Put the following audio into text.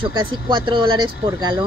Casi $4 por galón.